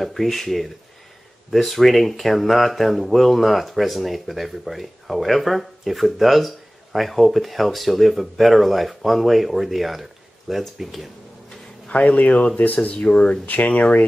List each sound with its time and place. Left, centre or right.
0.0 s speech: centre
11.9 s speech: left